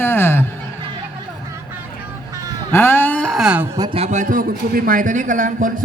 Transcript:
อ ปัจจาปาโชคคุณครูปีใหม่ตอนนี้กำลังคน